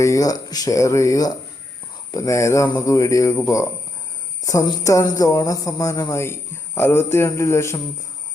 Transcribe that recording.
ചെയ്യുക, ഷെയർ ചെയ്യുക. അപ്പം നേരെ നമുക്ക് വീഡിയോയിലേക്ക് പോകാം. സംസ്ഥാനത്ത് ഓണസമ്മാനമായി 62 ലക്ഷം.